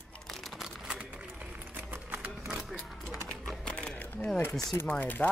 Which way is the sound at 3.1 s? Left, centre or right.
Centre.